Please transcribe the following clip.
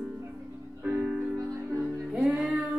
And